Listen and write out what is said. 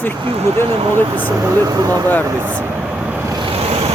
Цих півгодини молитися молитву на Вервиці.